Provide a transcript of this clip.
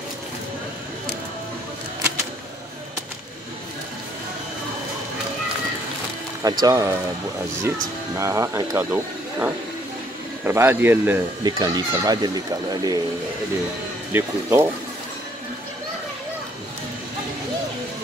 حتى الزيت معها un cadeau، ها أربعة ديال les canifs، أربعة ديال les couteaux.